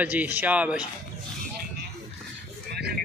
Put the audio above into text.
जी शाबाश।